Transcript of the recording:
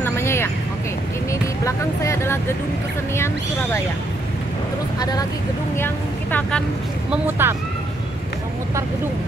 Namanya ya. Oke, ini di belakang saya adalah Gedung Kesenian Surabaya. Terus ada lagi gedung yang kita akan memutar gedung.